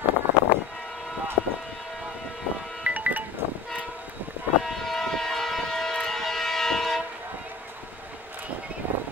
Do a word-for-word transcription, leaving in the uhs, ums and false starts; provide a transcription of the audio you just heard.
(no speech)